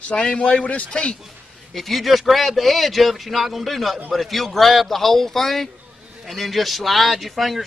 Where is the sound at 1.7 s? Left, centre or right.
Centre.